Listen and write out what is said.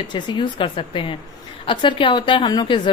अच्छे से यूज़ कर सकते हैं। अक्सर क्या होता है, हम लोग के।